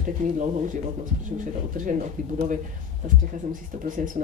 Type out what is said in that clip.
Teď mít dlouhou životnost, protože už je to odtrženo od té budovy, ta střecha se musí 100% sundat.